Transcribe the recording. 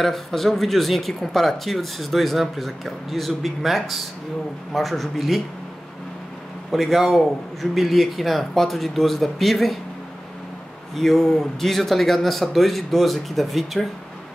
Fazer um videozinho aqui comparativo desses dois amplis aqui, ó, o Diezel Big Max e o Marshall Jubilee. Vou ligar o Jubilee aqui na 4 de 12 da Peavey e o Diesel tá ligado nessa 2 de 12 aqui da Victory.